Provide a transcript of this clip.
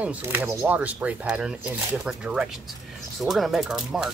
So we have a water spray pattern in different directions. So we're gonna make our mark.